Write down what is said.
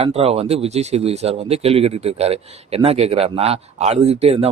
Sandra வந்து Vijay Sethupathi sir வந்து கேள்வி கேட்டுக்கிட்டு இருக்காரு. என்ன கேட்குறாருன்னா, அழுதுகிட்டே இருந்தால்.